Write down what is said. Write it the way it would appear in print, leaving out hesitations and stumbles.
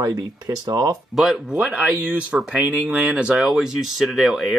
Probably be pissed off. But what I use for painting, man, is I always use Citadel Air.